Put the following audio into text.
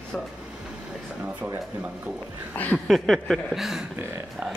Så. Exakt, när man frågar hur man går. Det är, ja,